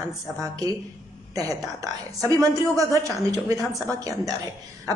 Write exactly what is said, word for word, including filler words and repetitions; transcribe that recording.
विधानसभा के तहत आता है। सभी मंत्रियों का घर चांदनी चौक विधानसभा के अंदर है। अब।